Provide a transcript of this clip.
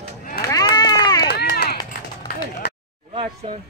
All right. Relax, son.